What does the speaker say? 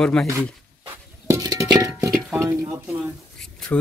और माही जी? फाइन, आप सुनाएं।